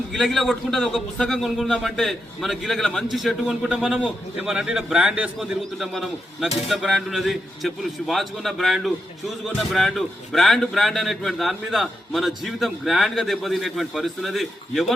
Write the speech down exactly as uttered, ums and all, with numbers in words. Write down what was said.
గిలగిల కొట్టుకుంటుంది. ఒక పుస్తకం కొనుక్కుందామంటే మన గిలగిల మంచి షర్టు కొనుక్కుంటాం మనము. ఏమనంటే ఇక్కడ బ్రాండ్ వేసుకొని తిరుగుతుంటాం మనము. నాకు ఇట్లా బ్రాండ్ ఉన్నది, చెప్పులు, వాచ్ కొన్న బ్రాండ్, షూస్ కొన్న brand, brand brand అనేటువంటి దాని మీద మన జీవితం గ్రాండ్ గా దెబ్బతినేటువంటి పరిస్థితి ఉన్నది. ఎవరు.